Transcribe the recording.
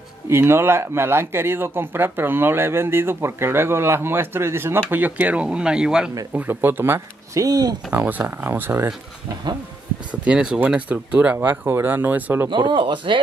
Y no me la han querido comprar, pero no la he vendido porque luego las muestro y dicen, no, pues yo quiero una igual. ¿Lo puedo tomar? Sí. Vamos a ver. Ajá. Esto tiene su buena estructura abajo, ¿verdad? No es solo por... No, o sea,